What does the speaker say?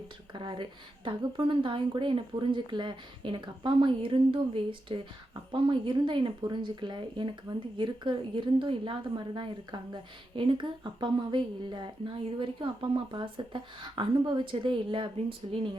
இருக்கிறாரு. தகப்பனும் தாயும் கூட என்னை புரிஞ்சுக்கல, எனக்கு அப்பா அம்மா இருந்தும் வேஸ்ட்டு, அப்பா அம்மா இருந்தும் என்னை புரிஞ்சுக்கல, எனக்கு வந்து இருந்தும் இல்லாத மாதிரி தான் இருக்காங்க, எனக்கு அப்பா அம்மாவே இல்லை, நான் இது வரைக்கும் அப்பா அம்மா பாசத்தை அனுபவிச்சதே இல்லை அப்படின்னு சொல்லி நீங்கள்.